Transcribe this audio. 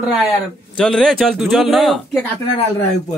रहा है यार। चल रे चल, तू चल ना। क्या काटना डाल रहा है ऊपर।